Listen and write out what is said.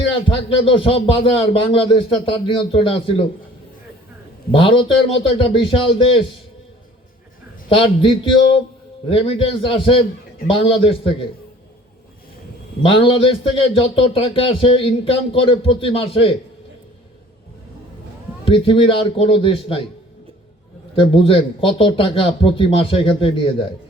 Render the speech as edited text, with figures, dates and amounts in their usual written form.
থাকলে তো সব বাজার বাংলাদেশটা তার নিয়ন্ত্রণে আছিল। ভারতের মতো একটা বিশাল দেশ, তার দ্বিতীয় রেমিটেন্স আসে বাংলাদেশ থেকে। বাংলাদেশ থেকে যত টাকা সে ইনকাম করে প্রতি মাসে, পৃথিবীর আর কোনো দেশ নাই। তো বুঝেন কত টাকা প্রতি মাসে এখান থেকে নিয়ে যায়।